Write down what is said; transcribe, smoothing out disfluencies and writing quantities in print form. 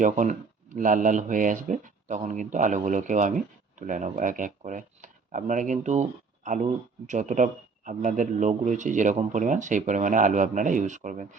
যখন লাল লাল হয়ে আসবে তখন কিন্তু আলুগুলোকেও আমি তুলে নেবো এক এক করে। আপনারা কিন্তু আলু যতটা আপনাদের লোক রয়েছে যেরকম পরিমাণ সেই পরিমাণে আলু আপনারা ইউজ করবেন।